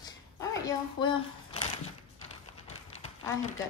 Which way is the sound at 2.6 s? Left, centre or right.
Centre.